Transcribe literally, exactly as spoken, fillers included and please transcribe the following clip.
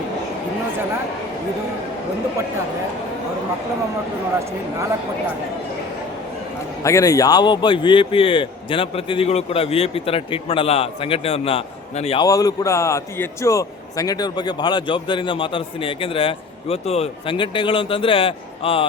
ಇನ್ನೂ ಜನ ಇದು ಒಂದು ಪಟ್ಟಾದರೆ ಅವ್ರ ಮಕ್ಕಳು ಮೊಮ್ಮಕ್ಕಳು ನೋಡೋಷ್ಟರಲ್ಲಿ ನಾಲ್ಕು ಪಟ್ಟಾಗುತ್ತೆ. ಹಾಗೆಯೇ ಯಾವೊಬ್ಬ V I P ಜನಪ್ರತಿನಿಧಿಗಳು ಕೂಡ V I P ಥರ ಟ್ರೀಟ್ ಮಾಡಲ್ಲ ಸಂಘಟನೆಯವ್ರನ್ನ. ನಾನು ಯಾವಾಗಲೂ ಕೂಡ ಅತಿ ಹೆಚ್ಚು ಸಂಘಟನೆಯವ್ರ ಬಗ್ಗೆ ಬಹಳ ಜವಾಬ್ದಾರಿಯಿಂದ ಮಾತಾಡಿಸ್ತೀನಿ. ಯಾಕೆಂದರೆ ಇವತ್ತು ಸಂಘಟನೆಗಳು ಅಂತಂದರೆ.